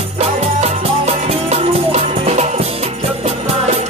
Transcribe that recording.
I was only you and me. Just like.